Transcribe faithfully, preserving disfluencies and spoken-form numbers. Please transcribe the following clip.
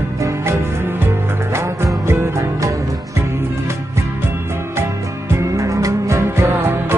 Being free, like a bird in a tree. Mm, and come.